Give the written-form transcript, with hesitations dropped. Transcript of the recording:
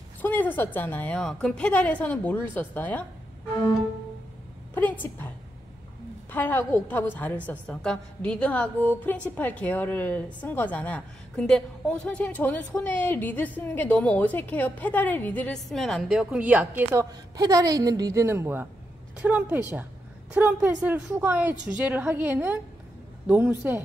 손에서 썼잖아요. 그럼 페달에서는 뭐를 썼어요? Principal. 8하고 옥타브 4를 썼어. 그러니까 리드하고 principal 계열을 쓴 거잖아. 근데 선생님 저는 손에 리드 쓰는 게 너무 어색해요. 페달에 리드를 쓰면 안 돼요. 그럼 이 악기에서 페달에 있는 리드는 뭐야? 트럼펫이야. 트럼펫을 후가의 주제를 하기에는 너무 세.